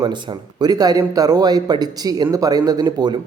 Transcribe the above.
മനസ്സാണ്. ഒരു കാര്യം തറോ ആയി പഠിച്ച് എന്ന് പറയുന്നതിന് പോലും.